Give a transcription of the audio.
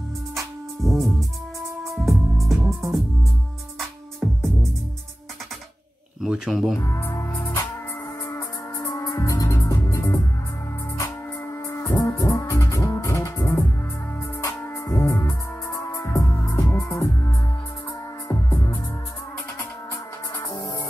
Motion bon.